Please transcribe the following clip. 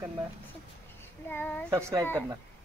करना, सब्सक्राइब करना।